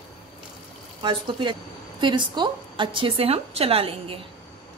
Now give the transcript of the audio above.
और इसको फिर इसको अच्छे से हम चला लेंगे।